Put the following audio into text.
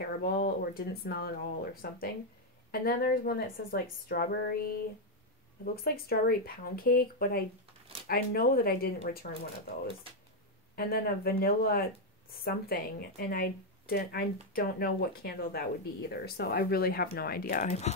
Terrible or didn't smell at all or something. And then there's one that says like strawberry, it looks like strawberry pound cake, but I know that I didn't return one of those. And then a vanilla something, and I don't know what candle that would be either. So I really have no idea. I